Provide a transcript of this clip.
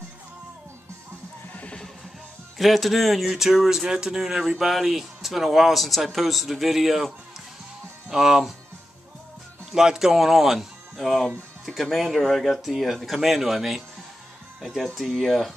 Good afternoon, YouTubers. Good afternoon, everybody. It's been a while since I posted a video. A lot going on. The Commander, I got the Commando, I mean. I got the